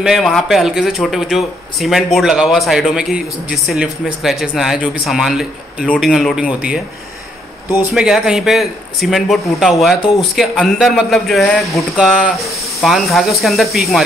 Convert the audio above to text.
मैं वहाँ पे हल्के से छोटे जो सीमेंट बोर्ड लगा हुआ साइडों में कि जिससे लिफ्ट में स्क्रैचेस ना आए, जो भी सामान लोडिंग अनलोडिंग होती है, तो उसमें क्या है कहीं पे सीमेंट बोर्ड टूटा हुआ है, तो उसके अंदर मतलब जो है गुटखा पान खा के उसके अंदर पीक मारी।